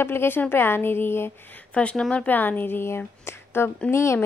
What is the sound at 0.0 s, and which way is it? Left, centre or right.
A woman's voice, left.